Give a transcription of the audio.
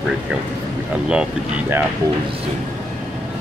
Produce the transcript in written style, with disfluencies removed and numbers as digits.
Great healthy food. I love to eat apples and